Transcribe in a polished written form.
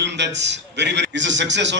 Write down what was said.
That's very, very is a success.